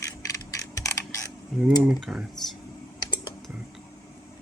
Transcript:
Вже не вмикається. Так.